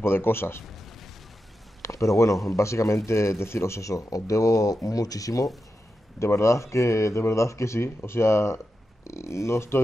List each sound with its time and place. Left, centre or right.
0.0 s a man's voice: left
1.8 s speech: left
6.1 s a man's voice: left